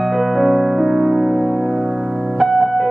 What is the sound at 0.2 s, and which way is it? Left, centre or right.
Music, centre.